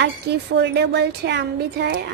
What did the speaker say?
આ કી ફોલ્ડેબલ છે, આમ બી થાય.